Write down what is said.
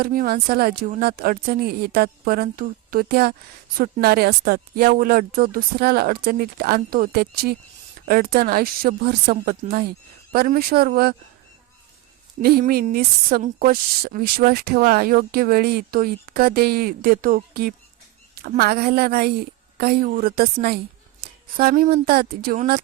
माणसाला जीवनात अडचणी येतात, परंतु तो त्या सुटणारे असतात. या उलट जो दुसऱ्याला अडचणीत आणतो त्याची अडचण आयुष्यभर संपत नाही. परमेश्वरावर नेहमी निसंकोच विश्वास ठेवा. योग्य वेळी तो इतका देतो की मागायला नाही काही उरतच नाही. स्वामी म्हणतात, जीवनात.